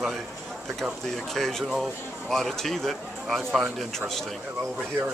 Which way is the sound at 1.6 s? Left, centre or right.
Centre.